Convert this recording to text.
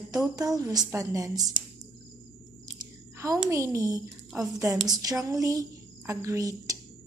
Total respondents. How many of them strongly agreed?